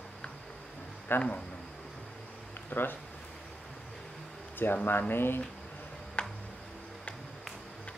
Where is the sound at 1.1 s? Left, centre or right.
Left.